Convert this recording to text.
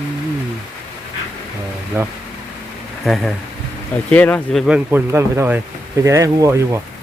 ม เนาะ โอเคเนาะสิไปเบิ่งผลก่อนพี่น้องเอ้ยเป็นจังได๋ฮู้อยู่บ่?